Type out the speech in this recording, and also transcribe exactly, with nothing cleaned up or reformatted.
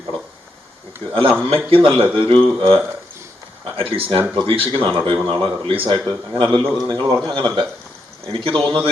പടം എനിക്ക് അല്ല, അമ്മയ്ക്ക് നല്ല ഇതൊരു, അറ്റ്ലീസ്റ്റ് ഞാൻ പ്രതീക്ഷിക്കുന്നതാണ് കേട്ടോ. ഇപ്പൊ നാളെ റിലീസായിട്ട് അങ്ങനല്ലല്ലോ ഇത് നിങ്ങൾ പറഞ്ഞ അങ്ങനല്ല എനിക്ക് തോന്നുന്നത്.